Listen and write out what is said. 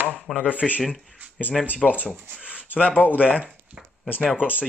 When I go fishing is an empty bottle. So that bottle there has now got sea.